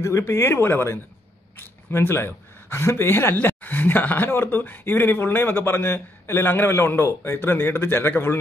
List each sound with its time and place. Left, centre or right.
0.2 s a man's voice: left